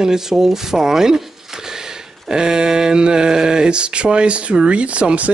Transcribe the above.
And it's all fine. And it tries to read something.